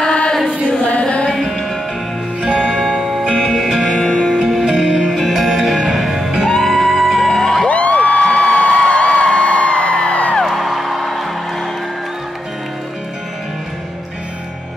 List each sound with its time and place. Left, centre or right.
0.0 s chant: left
0.7 s a sound: left
2.4 s music: centre
2.8 s music: centre
3.9 s music: centre
4.4 s music: centre
6.5 s music: centre
7.6 s a sound: left
10.4 s music: centre